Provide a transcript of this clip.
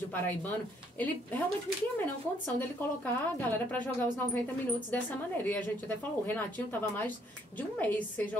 Do Paraibano, ele realmente não tinha a menor condição dele colocar a galera para jogar os 90 minutos dessa maneira. E a gente até falou, o Renatinho estava mais de um mês sem jogar.